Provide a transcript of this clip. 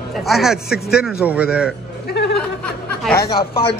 I had 6 dinners over there. I got 5.